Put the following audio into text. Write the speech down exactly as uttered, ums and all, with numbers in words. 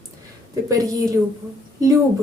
Тепер їй любо, любо.